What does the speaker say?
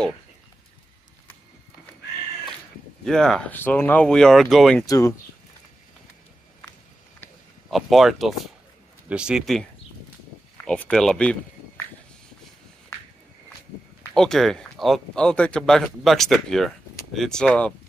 Yeah, so now we are going to a part of the city of Tel Aviv. Okay, I'll take a back step here. It's a